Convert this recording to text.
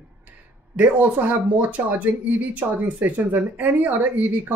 They also have more EV charging stations than any other EV